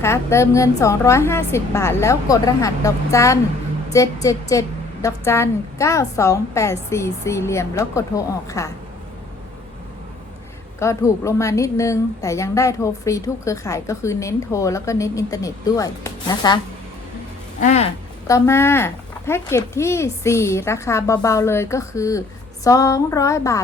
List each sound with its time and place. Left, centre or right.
0.0 s a woman's voice: centre
10.8 s a woman's voice: centre
17.6 s speech: left
18.3 s a woman's voice: centre